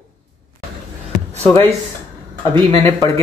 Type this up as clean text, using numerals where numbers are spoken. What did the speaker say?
so guys अभी मैंने पढ़ के